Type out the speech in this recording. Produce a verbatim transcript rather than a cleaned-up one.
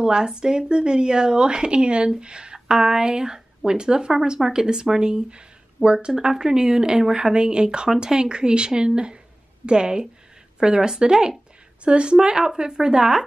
Last day of the video, and I went to the farmer's market this morning, worked in the afternoon, and we're having a content creation day for the rest of the day. So this is my outfit for that.